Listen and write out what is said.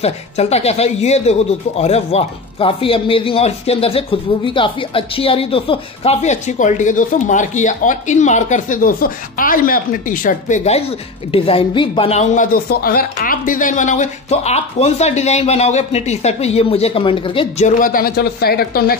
चलता कैसा है ये देखो दोस्तों, अरे वाह काफी अमेजिंग। और इसके अंदर से खुशबू भी काफी अच्छी आ रही है दोस्तों, काफी अच्छी क्वालिटी के दोस्तों मार्की है। और इन मार्कर से दोस्तों आज मैं अपने टी शर्ट पे गाइस डिजाइन भी बनाऊंगा दोस्तों। अगर आप डिजाइन बनाओगे तो आप कौन सा डिजाइन बनाओगे अपने टी शर्ट पे, ये मुझे कमेंट करके जरूर बताना। चलो साइड रखता हूँ। नेक्स्ट।